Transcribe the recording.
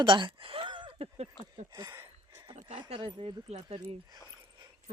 होता. आता काय करायचं, दुखला तरी.